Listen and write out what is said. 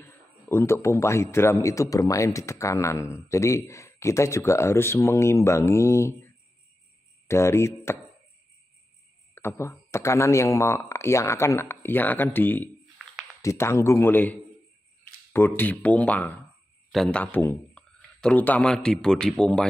Untuk pompa hidram itu bermain di tekanan. Jadi kita juga harus mengimbangi dari tekanan yang akan ditanggung oleh bodi pompa dan tabung, terutama di bodi pompa.